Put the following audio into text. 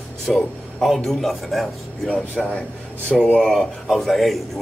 So I don't do nothing else. You know what I'm saying? So I was like, hey, you